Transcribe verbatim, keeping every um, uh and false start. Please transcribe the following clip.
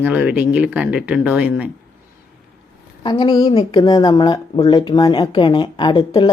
നിങ്ങൾ എവിടെയെങ്കിലും കണ്ടിട്ടുണ്ടോ എന്ന്. അങ്ങനെ ഈ നിൽക്കുന്നത് നമ്മളെ ബുള്ളറ്റ് മാൻ ഒക്കെയാണ് അടുത്തുള്ള.